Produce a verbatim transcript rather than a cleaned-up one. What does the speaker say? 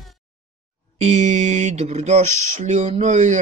I dobrodošli u novi.